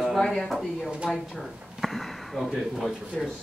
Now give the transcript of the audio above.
Right at the wide turn. Okay, the white turn. There's.